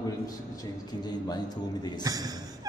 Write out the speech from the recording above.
굉장히 많이 도움이 되겠습니다.